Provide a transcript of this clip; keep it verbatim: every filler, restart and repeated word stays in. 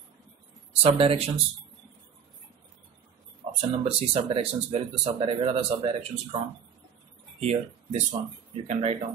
Subdirections. Option number C, subdirections. Where is the subdirection? Where are the subdirections drawn? Here, this one you can write down.